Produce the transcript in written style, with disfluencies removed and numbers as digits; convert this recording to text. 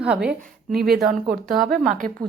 ভাবে নিবেদন করতে হবে মাকে।